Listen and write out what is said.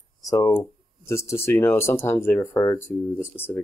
So just so you know, sometimes they refer to the specific